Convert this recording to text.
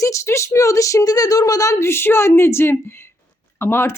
Hiç düşmüyordu. Şimdi de durmadan düşüyor anneciğim. Ama artık